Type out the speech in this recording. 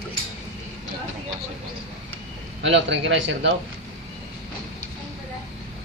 Ano, tranquilizer daw?